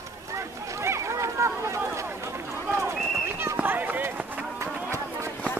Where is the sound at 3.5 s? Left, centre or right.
Right.